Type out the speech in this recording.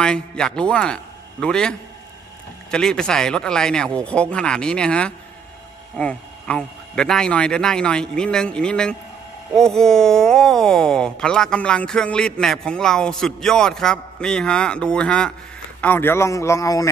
อยากรู้ว่าดูดิ จะรีดไปใส่รถอะไรเนี่ยโหโค้งขนาดนี้เนี่ยฮะ โอ้เอาเดินหน้าอีกหน่อยเดินหน้าอีกหน่อยอีกนิดนึงอีกนิดนึง โอ้โห พละกำลังเครื่องรีดแหนบของเราสุดยอดครับนี่ฮะดูฮะเอาเดี๋ยวลองเอาแหนบ